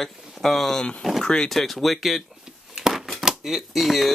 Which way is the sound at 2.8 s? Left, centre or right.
Centre.